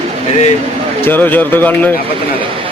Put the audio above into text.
ചെറുത് കണ്ണ്.